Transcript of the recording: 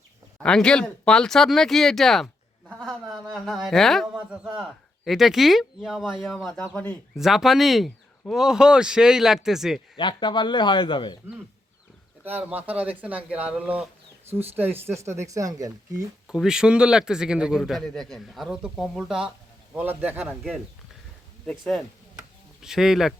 Uncle, Pulsar নাকি এটা? না না না না, এটা হ্যাঁ? ইয়ামা চাচা। এটা কি? ইয়ামা, ইয়ামা, জাপানি। জাপানি। ওহো, সেই লাগতেছে। একটা পারলে হয়ে যাবে। এটার মাথাটা দেখছেন আঙ্কেল, আর হলো সুসটা স্টেজটা দেখছেন আঙ্কেল কি? খুবই সুন্দর লাগতেছে কিন্তু গরুটা। দেখেন খালি দেখেন, আরো তো কম্বলটা গলার দেখান আঙ্কেল, দেখছেন? সেই লাগ।